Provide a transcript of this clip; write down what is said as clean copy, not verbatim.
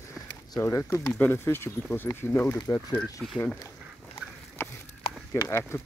So that could be beneficial, because if you know the bat gates, you can act.